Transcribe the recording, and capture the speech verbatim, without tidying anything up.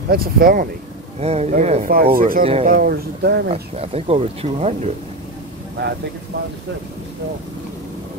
That's a felony. Yeah, yeah. Over five, six hundred yeah. dollars of damage. I, I think over two hundred. Nah, I think it's five or six. I'm still.